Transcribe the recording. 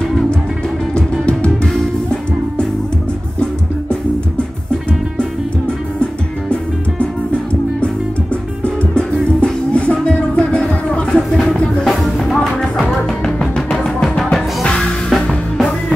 Em janeiro, fevereiro, março eu quero te adorar. Nessa noite, Deus possa abençoar.